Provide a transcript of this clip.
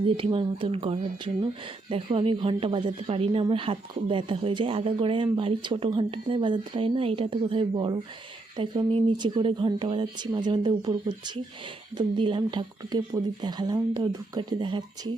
জেঠিমার মতন করার জন্য। দেখো আমি ঘন্টা বাজাতে পারি না, আমার হাত খুব ব্যথা হয়ে যায়। আগাগোড়ায় আমি বাড়ির ছোটো ঘন্টাটাই বাজাতে পারি না, এটা তো কোথায় বড়। দেখো আমি নিচে করে ঘন্টা বাজাচ্ছি, মাঝে মধ্যে উপর করছি। তো দিলাম ঠাকুরকে প্রদীপ দেখালাম, তো ধূপকাঠি দেখাচ্ছি।